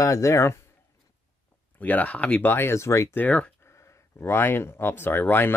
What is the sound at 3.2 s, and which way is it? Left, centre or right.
Speech, left.